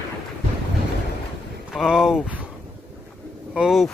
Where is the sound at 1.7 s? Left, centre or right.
Centre.